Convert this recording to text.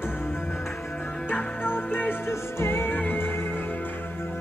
Got no place to stay.